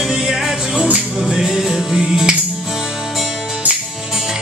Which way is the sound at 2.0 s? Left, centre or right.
Centre.